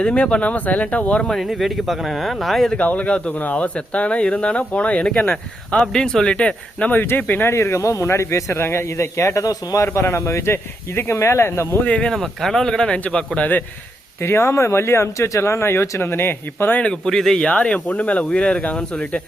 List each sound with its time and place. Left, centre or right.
0.0 s speech: left
1.3 s speech: centre
2.7 s speech: left
6.9 s speech: left
7.5 s a man's voice: left
11.9 s speech: centre
12.1 s speech: centre
13.4 s speech: left
14.2 s speech: left
16.8 s speech: centre
17.5 s speech: left